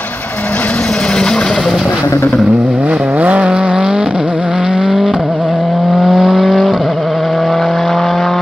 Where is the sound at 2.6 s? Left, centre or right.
Right.